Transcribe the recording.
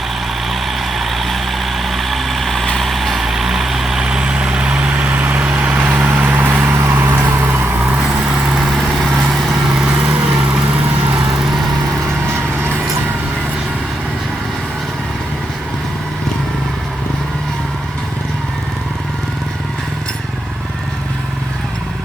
(no speech)